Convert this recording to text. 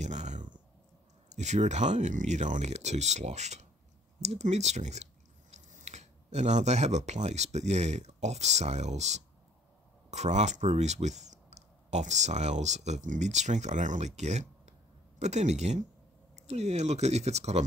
You know, if you're at home, you don't want to get too sloshed. You have mid-strength. And they have a place, but yeah, off sales, craft breweries with off sales of mid-strength, I don't really get. But then again, yeah, look, if it's got a